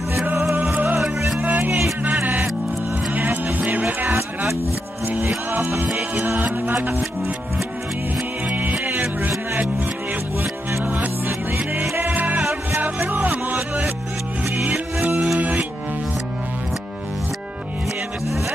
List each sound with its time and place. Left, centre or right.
0.9 s music: centre
1.4 s music: right
5.0 s music: right
5.9 s music: centre
6.2 s music: right
8.5 s music: right
10.8 s music: right
15.1 s music: centre